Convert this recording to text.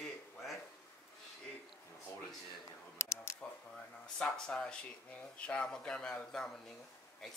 Shit, what? Shit. Hold it, yeah, hold it. Fuck right now. Southside shit, nigga. Shout out Montgomery, Alabama, nigga.